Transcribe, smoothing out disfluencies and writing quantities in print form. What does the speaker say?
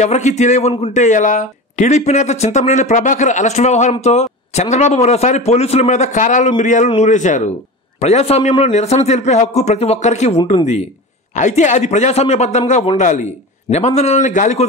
ఎవరికీ తెలియవనుకుంటే ఎలా? టీడీపీ నేత చింతమనేని ప్రభాకర్ అరెస్టు వ్యవహారంతో చంద్రబాబు మరోసారి పోలీసుల మీద కారాలు మిరియాలు నూరేశారు. ప్రజాస్వామ్యంలో నిరసన తెలిపే హక్కు ప్రతి ఒక్కరికి ఉంటుంది. అయితే అది ప్రజాస్వామ్యబద్ధంగా ఉండాలి. నిబంధనల్ని గాలికి.